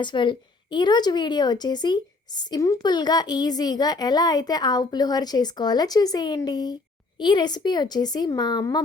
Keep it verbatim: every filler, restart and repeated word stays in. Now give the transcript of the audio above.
Well. ఈరోజు video వచ్చేసి సింపుల్గా ఈజీగా ఎలా అయితే ఆవు పులిహోర చేసుకోవాలో చూసేయండి. ఈ రెసిపీ వచ్చేసి మా అమ్మ.